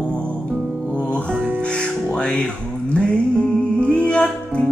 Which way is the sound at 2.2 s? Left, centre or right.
Left.